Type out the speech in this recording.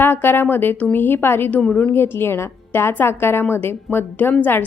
आकारामध्ये तुम्ही ही पारी दुमडून घेतली आहे ना, त्याच आकारामध्ये मध्यम जाड.